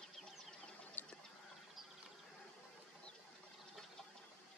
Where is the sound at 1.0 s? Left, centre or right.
Left.